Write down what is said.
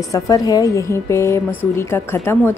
सफ़र है यहीं पे मसूरी का ख़त्म होता।